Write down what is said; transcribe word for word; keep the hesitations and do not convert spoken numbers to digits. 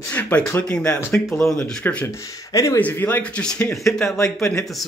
by clicking that link below in the description. Anyways, if you like what you're seeing, hit that like button, hit the